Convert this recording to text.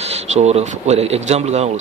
So ஒரு எக்ஸாம்பிளுக்காக உங்களுக்கு.